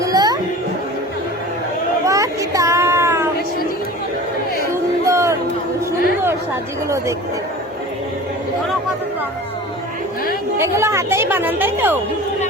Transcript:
বাবা কি দাম, সুন্দর সুন্দর সাজিগুলো দেখতে। এগুলো হাতেই বানান, তাই তো?